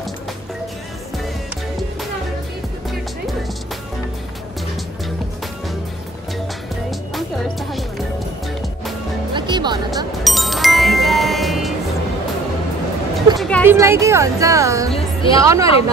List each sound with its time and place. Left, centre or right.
9.3 s music: centre
10.2 s music: centre
13.4 s music: centre
13.7 s speech: centre
14.9 s music: left
15.4 s speech: centre